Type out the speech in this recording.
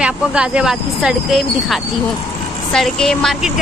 मैं आपको गाजियाबाद की सड़कें भी दिखाती हूँ, सड़कें, मार्केट।